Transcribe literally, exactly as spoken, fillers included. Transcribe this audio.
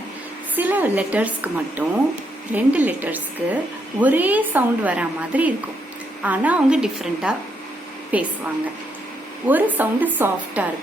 சில லெட்டர்ஸ்க்கு மட்டும் ரெண்டு லெட்டர்ஸ்க்கு ஒரே சவுண்ட் வரா மாதிரி இருக்கும். ஆனால் அவங்க டிஃப்ரெண்ட்டாக பேசுவாங்க. ஒரு சவுண்டு சாஃப்டாக இருக்கும்.